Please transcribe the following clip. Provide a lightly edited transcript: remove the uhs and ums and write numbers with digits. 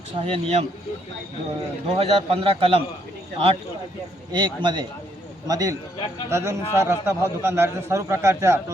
लोकशाही नियम 2015 कलम 8(1) मधील तदनुसार रस्ताभाव दुकानदाराच्या सर्व प्रकारच्या.